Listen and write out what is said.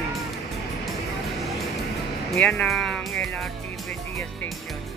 Yan ang LRT Buendia Station.